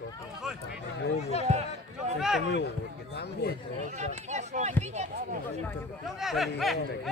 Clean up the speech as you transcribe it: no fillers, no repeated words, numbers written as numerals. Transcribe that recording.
Jó volt. Szerintem jó volt. Nem volt rossz, de. Meg.